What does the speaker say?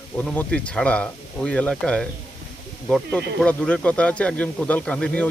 অনুমতি ছাড়া ওই এলাকায় গর্ত তো খোঁড়া দূরের কথা আছে, একজন কোদাল কাঁধে নিয়েও।